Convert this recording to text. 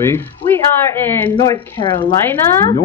We are in North Carolina.